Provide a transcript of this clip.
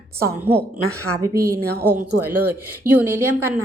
26นะคะพี่ๆเนื้อองค์สวยเลย อยู่ในเลี่ยมกัน